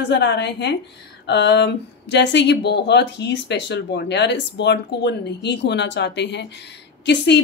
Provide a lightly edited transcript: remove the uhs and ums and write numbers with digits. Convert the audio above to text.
नजर आ रहे हैं जैसे ये बहुत ही स्पेशल बॉन्ड है और इस बॉन्ड को वो नहीं खोना चाहते हैं किसी।